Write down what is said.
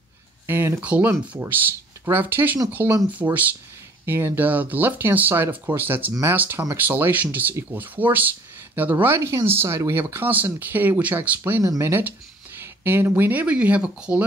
And Coulomb force. The gravitational Coulomb force, and the left-hand side, of course, that's mass times acceleration just equals force. Now the right-hand side, we have a constant K, which I explain in a minute. And whenever you have a Coulomb